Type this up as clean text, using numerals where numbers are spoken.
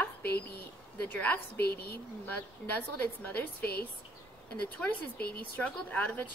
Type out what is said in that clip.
The giraffe's baby nuzzled its mother's face, and the tortoise's baby struggled out of its